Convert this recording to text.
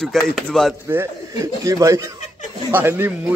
चुका है इस बात पे कि भाई पानी मुंह।